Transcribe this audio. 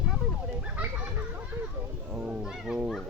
Oh.